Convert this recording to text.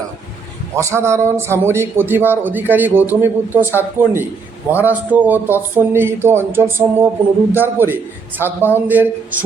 অসাধারণ সামরিক প্রতিভার অধিকারী গৌতমীপুত্র সাতকর্ণী মহারাষ্ট্র ও তৎসন্নিহিত অঞ্চলসমূহ পুনরুদ্ধার করে সাতবাহনদের।